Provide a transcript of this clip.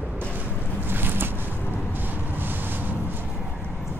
(no speech)